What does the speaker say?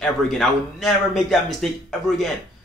ever again. I will never make that mistake ever again.